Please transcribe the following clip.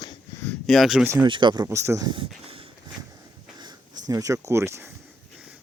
Як же ми сніговичка пропустили? Сніговичок курить.